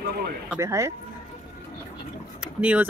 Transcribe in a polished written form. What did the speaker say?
बेहाय निउस।